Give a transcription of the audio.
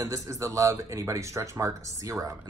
And this is the Love Anybody Stretch Mark Serum. And